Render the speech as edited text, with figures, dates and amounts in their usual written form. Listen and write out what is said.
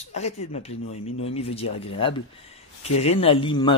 Arrêtez de m'appeler Noémie. Noémie veut dire agréable. Kerenali.